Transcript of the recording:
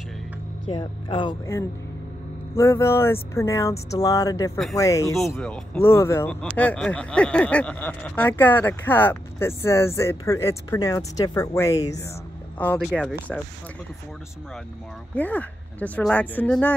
Yeah. Oh, and Louisville is pronounced a lot of different ways. Louisville. Louisville. I got a cup that says it's pronounced different ways all together. So I'm looking forward to some riding tomorrow. Yeah, just relaxing tonight.